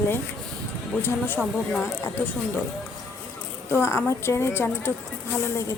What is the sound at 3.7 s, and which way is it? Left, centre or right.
A woman's voice, left.